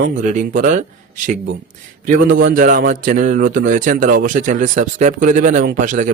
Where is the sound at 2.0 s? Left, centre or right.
Right.